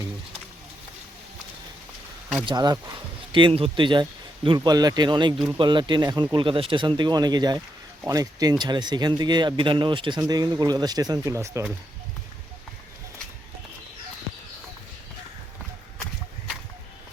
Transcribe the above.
আর যারা ট্রেন ধরতে যায়, দূরপাল্লা ট্রেন, অনেক দূরপাল্লা ট্রেন এখন কলকাতা স্টেশন থেকেও অনেকে যায়, অনেক ট্রেন ছাড়ে, সেখান থেকে বিধাননগর স্টেশন থেকে কিন্তু কলকাতা স্টেশন চলে আসতে পারবে।